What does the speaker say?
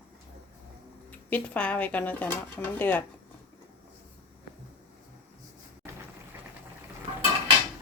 ปิดฝาไว้ก่อนนะจ๊ะเนาะให้มันเดือด